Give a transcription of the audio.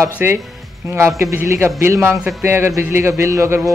आपसे आपके बिजली का बिल मांग सकते हैं। अगर बिजली का बिल अगर वो